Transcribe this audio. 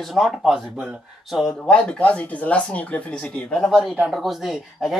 Is not possible. So why? Because it is less nucleophilicity. Whenever it undergoes the again